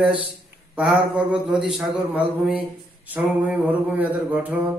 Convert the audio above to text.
পাহাড়, পর্বত, নদী, সাগর, মালভূমি, সমভূমি, মরুভূমি, এদের গঠন।